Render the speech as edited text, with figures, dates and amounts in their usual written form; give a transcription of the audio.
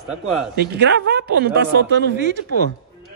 Tá quase. Tem que gravar, pô. Não tá soltando vídeo, pô.